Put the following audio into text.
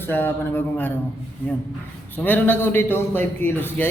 Sa panibagong araw. Ayun. So meron ako dito 5 kilos, guys.